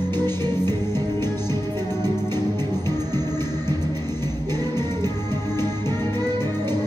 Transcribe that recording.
我是自由行走的花。啦啦啦啦啦。